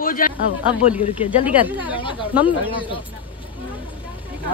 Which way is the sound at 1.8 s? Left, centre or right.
Centre.